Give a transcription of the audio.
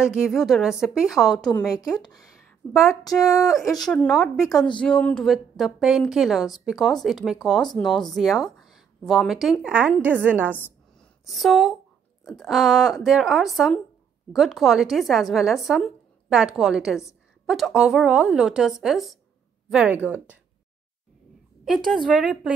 I'll give you the recipe how to make it, but it should not be consumed with the painkillers because it may cause nausea, vomiting and dizziness. So there are some good qualities as well as some bad qualities, but overall lotus is very good. It is very